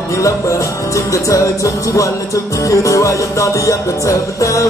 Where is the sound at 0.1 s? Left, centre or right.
Left.